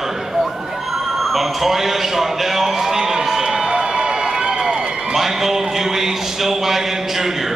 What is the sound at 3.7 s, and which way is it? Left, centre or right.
Run, right.